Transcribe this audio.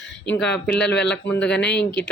ఇంకా పిల్లలు వెళ్ళక ముందుగానే ఇంక ఇట్లా.